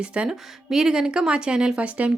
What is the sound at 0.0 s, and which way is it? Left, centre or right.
A woman's voice, centre.